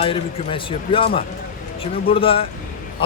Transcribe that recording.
Ayrı bir kümes yapıyor ama şimdi burada.